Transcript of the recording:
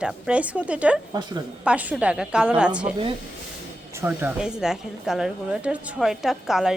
Price কত এটার? 500 টাকা। 500 টাকা। কালার আছে হবে 6টা। এই যে দেখেন কালারগুলো, এটার 6টা কালার।